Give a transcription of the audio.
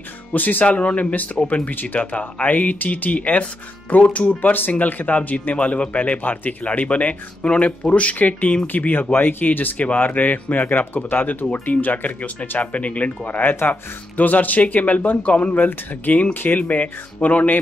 उसी साल उन्होंने मिस्र ओपन भी जीता था। ITTF pro tour पर सिंगल खिताब जीतने वाले वह पहले भारतीय खिलाड़ी बने। उन्होंने पुरुष के टीम की भी अगुवाई की, जिसके बारे में अगर आपको बता दें तो वो टीम जाकर के उसने चैंपियन इंग्लैंड को हराया था। 2006 के Melbourne Commonwealth game खेल में उन्होंने